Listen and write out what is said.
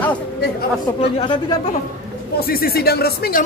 Astagfirullahaladzim, ada tiga jatuh. Posisi sidang resmi nggak.